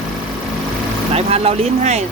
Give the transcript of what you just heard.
สายพานเราลิ้นให้